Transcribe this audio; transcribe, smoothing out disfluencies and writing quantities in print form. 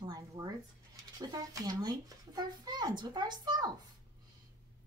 Blend words with our family, with our friends, with ourselves.